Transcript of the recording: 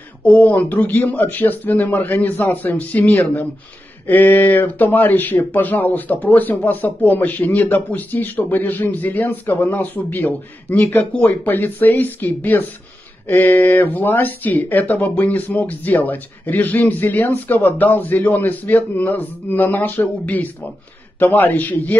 ООН, другим общественным организациям всемирным. Товарищи, пожалуйста, просим вас о помощи, не допустить, чтобы режим Зеленского нас убил. Никакой полицейский без власти этого бы не смог сделать. Режим Зеленского дал зеленый свет на наше убийство. Товарищи,